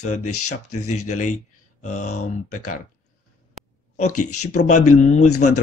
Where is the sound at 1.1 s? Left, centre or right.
Left.